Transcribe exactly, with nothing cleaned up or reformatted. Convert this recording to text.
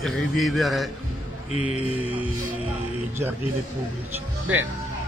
Rivivere i giardini pubblici. Bene.